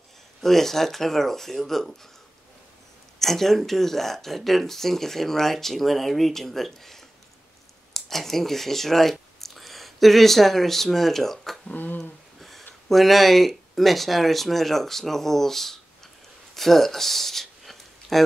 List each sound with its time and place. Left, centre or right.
0.4 s speech: centre
3.2 s speech: centre
11.6 s speech: left
12.0 s a sound: centre
12.8 s speech: centre
16.5 s a sound: centre